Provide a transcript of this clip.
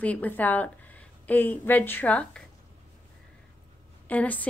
Without a red truck and a